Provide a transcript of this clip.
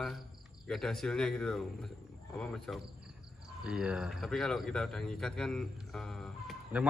Nggak ada hasilnya gitu loh, Mas, apa Mas Jok. Iya. Tapi kalau kita udah ngikat kan Ini.